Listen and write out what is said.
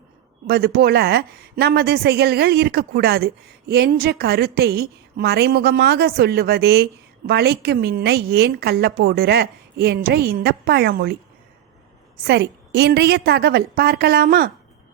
போல நமது செயல்கள் இருக்கக்கூடாது என்ற கருத்தை மறைமுகமாக சொல்லுவதே வலைக்கு முன்ன ஏன் கல்ல போடுற என்ற இந்த பழமொழி. சரி, இன்றைய தகவல் பார்க்கலாமா?